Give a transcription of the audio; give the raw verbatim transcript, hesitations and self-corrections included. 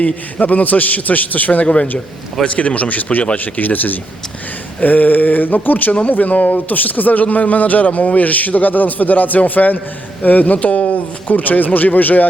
Na pewno coś, coś, coś fajnego będzie. A powiedz, kiedy możemy się spodziewać jakiejś decyzji? Yy, No kurczę, no mówię, no to wszystko zależy od me- menadżera, bo mówię, że się dogada tam z federacją F E N, yy, no to kurczę, jest możliwość, że ja